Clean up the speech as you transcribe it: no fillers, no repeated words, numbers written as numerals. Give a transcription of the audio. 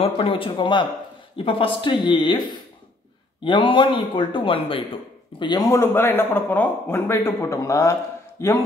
Note பண்ணி வச்சுருக்கோமா? இப்போ first if m1 equal to 1/2. இப்போ m1 பதிலாக என்ன பண்ண போகிறோம்? 1/2 போட்டோம்னா எம்.